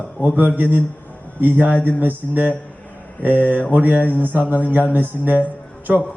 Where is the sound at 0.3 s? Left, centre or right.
Right.